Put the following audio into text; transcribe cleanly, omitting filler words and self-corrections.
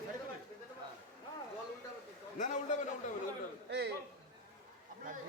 না না, উল্টাবে না, উল্টাবে না, উল্টাবে। এই।